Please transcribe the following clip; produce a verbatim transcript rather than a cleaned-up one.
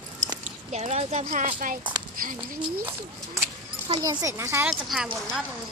เดี๋ยวเราจะพาไปทางนี้ พอเรียนเสร็จนะคะ เราจะพาวนรอบโรงเรียน